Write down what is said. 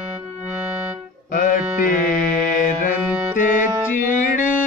अटेरन ते।